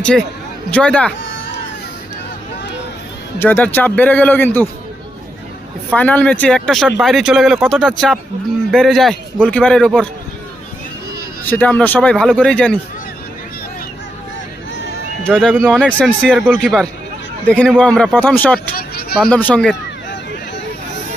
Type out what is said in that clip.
জয়দা, জয়দার চাপ বেড়ে গেল কিন্তু ফাইনাল ম্যাচে একটা শট বাইরে চলে গেলে কতটা চাপ বেড়ে যায় গোলকিপারের ওপর, সেটা আমরা সবাই ভালো করেই জানি। জয়দা কিন্তু অনেক সেন্সিয়ার গোলকিপার। দেখে নেব আমরা প্রথম শট বান্ধব সঙ্গের।